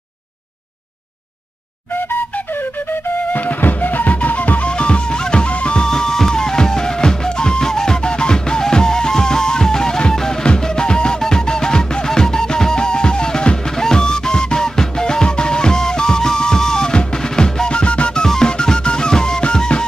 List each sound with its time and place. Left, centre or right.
2.0 s flute: left
3.3 s music: left
5.8 s music: centre
17.7 s music: left
18.2 s music: centre